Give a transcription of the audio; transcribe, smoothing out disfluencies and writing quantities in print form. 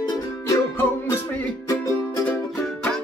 You're home with me.